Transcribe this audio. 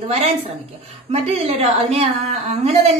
വരാൻ ശ്രമിക്കുക. മറ്റു ചിലർ അതിനെ അങ്ങനെ തന്നെ.